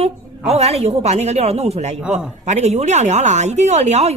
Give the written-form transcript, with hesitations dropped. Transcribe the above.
熬完了以后，把那个料弄出来以后，把这个油晾凉了啊，一定要凉。